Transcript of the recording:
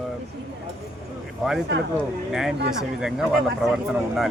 బాధితులకు న్యాయం చేసే విధంగా వాళ్ళ ప్రవర్తన ఉండాలి.